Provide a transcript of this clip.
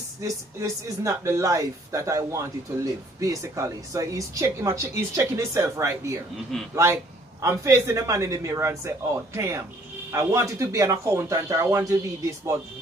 This is not the life that I wanted to live, basically. So he's checking himself right there. Like, I'm facing the man in the mirror and say, oh damn, I wanted to be an accountant or I wanted to be this, but